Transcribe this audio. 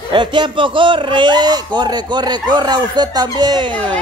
El tiempo corre, corre, corre, corra usted también.